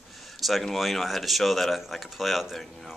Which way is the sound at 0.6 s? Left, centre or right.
Centre.